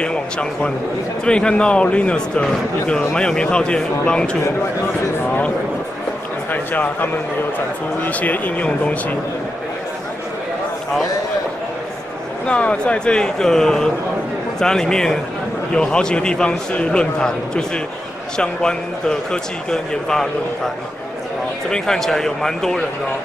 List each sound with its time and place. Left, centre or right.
0.0 s a man's voice: centre
6.5 s a man's voice: left
12.4 s a man's voice: centre